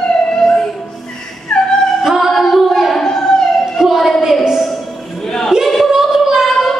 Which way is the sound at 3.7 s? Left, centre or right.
Centre.